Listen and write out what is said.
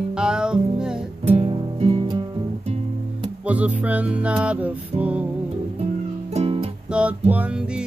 I've met was a friend, not a foe. Not one.